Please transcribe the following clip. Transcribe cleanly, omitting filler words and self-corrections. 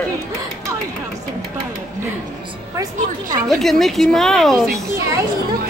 I have some bad news. Where's Mickey Mouse? Look at Mickey Mouse. Mickey, Riley, look.